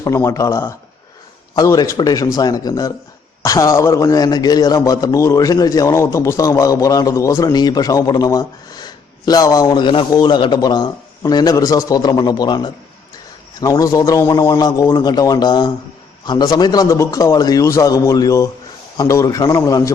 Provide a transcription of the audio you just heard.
பண்ண மாட்டாளா, அது ஒரு எக்ஸ்பெக்டேஷன்ஸாக எனக்குன்னார். அவர் கொஞ்சம் என்ன கேலியாக தான் பார்த்தார். 100 வருஷம் கழிச்சு எவனோ ஒருத்தன் புஸ்தகம் பார்க்க போகிறான்றதுக்கோசரம் நீ இப்போ சிரமப்படணுமா, இல்லை அவன் உனக்கு என்ன கோவிலாக கட்ட போகிறான், உன்னை என்ன பெருசாக ஸ்தோத்திரம் பண்ண போகிறான்னார். நான் ஒன்றும் ஸ்தோத்திரமும் பண்ண வேண்டாம், கோவிலும் கட்ட வேண்டாம், அந்த சமயத்தில் அந்த புக்கு அவளுக்கு யூஸ் ஆகுமோ இல்லையோ, அந்த ஒரு க்ஷணம் நம்மளை நினச்சி.